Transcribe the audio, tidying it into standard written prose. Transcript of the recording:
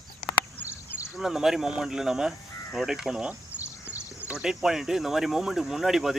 அந்த மாதிரி மூமெண்ட்டில் நம்ம ரொட்டேட் பண்ணுவோம். ரொட்டேட் பண்ணிவிட்டு இந்த மாதிரி மூமெண்ட்டுக்கு முன்னாடி பார்த்தீங்கன்னா.